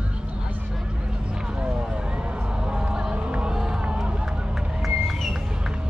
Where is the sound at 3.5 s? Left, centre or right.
Centre.